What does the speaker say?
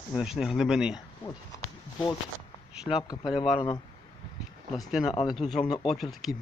Значної глибини. От болт, шляпка переварена, пластина, але тут зроблено отвір такий.